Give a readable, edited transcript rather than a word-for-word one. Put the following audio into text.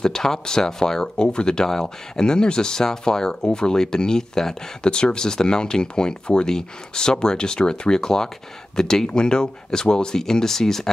The top sapphire over the dial, and then there's a sapphire overlay beneath that that serves as the mounting point for the subregister at 3 o'clock, the date window, as well as the indices.